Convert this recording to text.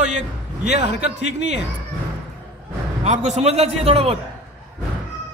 ये हरकत ठीक नहीं है, आपको समझना चाहिए थोड़ा बहुत।